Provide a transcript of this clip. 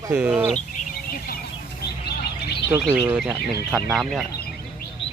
ก็คือเนี่ยหนึ่งขันน้ำเนี่ย